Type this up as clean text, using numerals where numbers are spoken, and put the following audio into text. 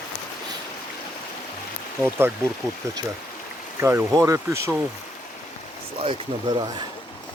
Отак буркут тече. Кай у гори пішов, Славік набирає.